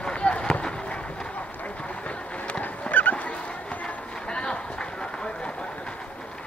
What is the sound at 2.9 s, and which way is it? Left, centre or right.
Fowl, left.